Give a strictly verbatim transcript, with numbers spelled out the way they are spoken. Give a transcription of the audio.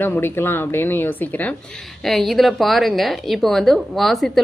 முடிக்கலாம் அப்படின்னு யோசிக்கிறேன். இதில் பாருங்கள், இப்போ வந்து வாசித்தல்.